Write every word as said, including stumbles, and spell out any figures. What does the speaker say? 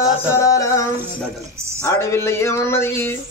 ఆడవిల్ల ఏమన్నది?